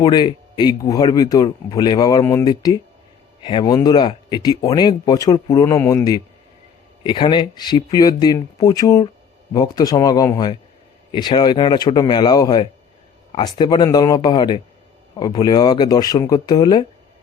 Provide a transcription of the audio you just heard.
পরে এই গুহার ভিতর ভোলে বাবার মন্দিরটি। হ্যাঁ বন্ধুরা, এটি অনেক বছর পুরনো মন্দির। এখানে শিব পুজোর দিন প্রচুর ভক্ত সমাগম হয়। এছাড়াও এখানে একটা ছোট মেলাও হয়। আসতে পারেন দলমা পাহাড়ে ভোলে বাবাকে দর্শন করতে হলে।